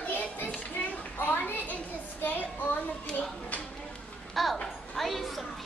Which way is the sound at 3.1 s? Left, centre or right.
Centre.